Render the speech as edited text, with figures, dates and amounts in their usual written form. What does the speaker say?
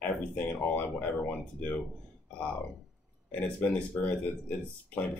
everything and all I ever wanted to do. And it's been an experience. It's playing.